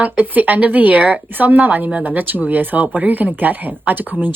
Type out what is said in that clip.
It's the end of the year. 썸남 아니면 남자친구 위해서 what are you gonna get him? 아직 고민.